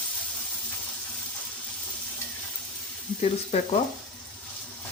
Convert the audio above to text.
ತಿರುಗಿಸ್ಬೇಕು.